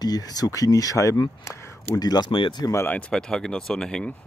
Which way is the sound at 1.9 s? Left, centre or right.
Left.